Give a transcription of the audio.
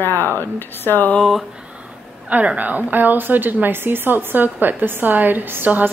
Around. So I don't know. I also did my sea salt soak, but this side still hasn't.